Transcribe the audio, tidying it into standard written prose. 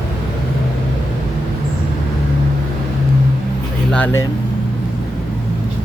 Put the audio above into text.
Sa ilalim.